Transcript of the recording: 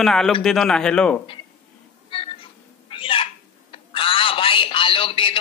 ना, आलोक दे दो ना। हेलो। हाँ भाई, आलोक दे दो।